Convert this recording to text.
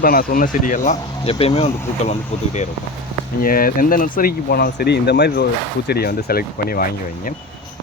இப்போ நான் சொன்ன செடியெல்லாம் எப்பயுமே வந்து பூக்கள் வந்து பூத்துக்கிட்டே இருக்கும். நீங்கள் எந்த நர்சரிக்கு போனாலும் சரி, இந்த மாதிரி ஒரு பூச்செடியை வந்து செலக்ட் பண்ணி வாங்கி வைங்க.